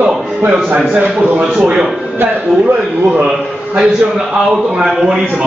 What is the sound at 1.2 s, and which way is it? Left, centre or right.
A man's voice, right.